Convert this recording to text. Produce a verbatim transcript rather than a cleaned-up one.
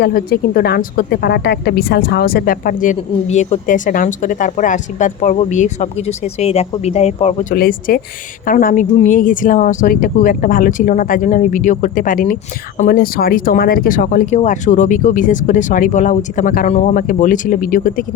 হচ্ছে, কিন্তু ডান্স করতে পারাটা একটা বিশাল সাহসের ব্যাপার যে বিয়ে করতে এসে ডান্স করে তারপরে আশীর্বাদ পর্ব, বিয়ে সব কিছু শেষ হয়ে দেখো বিদায়ের পর্ব চলে এসছে। কারণ আমি ঘুমিয়ে গেছিলাম, আমার শরীরটা খুব একটা ভালো ছিল না, তার জন্য আমি ভিডিও করতে পারিনি। মানে সরি তোমাদেরকে সকলকেও, আর সুরভিকেও বিশেষ করে সরি বলা উচিত আমার, কারণ ও আমাকে বলেছিল ভিডিও করতে, কিন্তু।